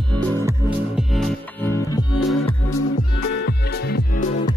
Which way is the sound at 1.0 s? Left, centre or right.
Centre.